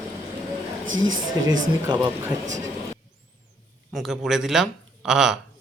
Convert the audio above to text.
Cheese রেশমি কাবাব খাচ্ছি। মুখে পুড়ে দিলাম, আহা।